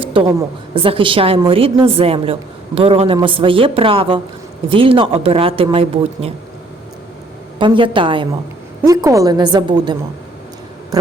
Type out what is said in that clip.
Тому захищаємо рідну землю, боронимо своє право вільно обирати майбутнє. Пам'ятаємо, ніколи не забудемо.